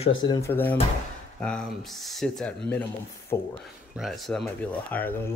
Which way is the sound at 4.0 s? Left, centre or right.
Centre.